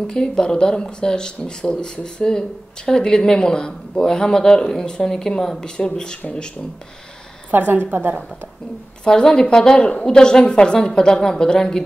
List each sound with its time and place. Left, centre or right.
0.0 s speech: centre
7.5 s a woman's voice: right
9.0 s speech: centre